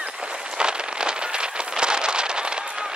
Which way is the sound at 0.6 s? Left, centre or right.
Right.